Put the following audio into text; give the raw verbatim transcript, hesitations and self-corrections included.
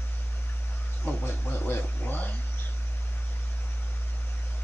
Oh, wait, wait, wait, what?